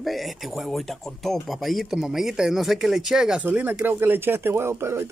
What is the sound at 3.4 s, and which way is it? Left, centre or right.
Speech, right.